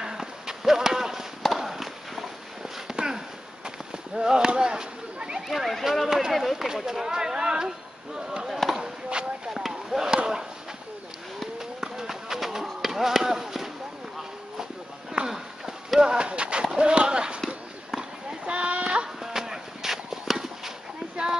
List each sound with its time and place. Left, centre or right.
0.0 s clip-clop: centre
1.6 s a sound: centre
2.9 s sniff: centre
3.6 s horse: centre
4.6 s a sound: centre
5.5 s speech: centre
6.0 s a sound: centre
8.6 s chop: centre
11.8 s run: centre
15.2 s run: centre
16.0 s clip-clop: right
18.4 s sheep: right
19.2 s clip-clop: centre